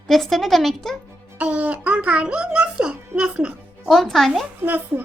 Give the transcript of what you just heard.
Deste ne demekti? 10 tane nesne. Nesne. 10 tane. Nesne.